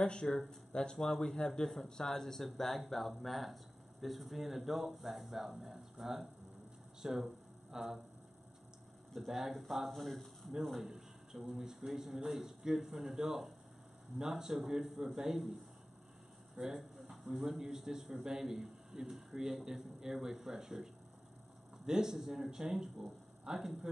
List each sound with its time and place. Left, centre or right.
0.0 s a man's voice: centre
9.1 s a man's voice: centre
16.5 s a sound: centre
17.6 s a man's voice: centre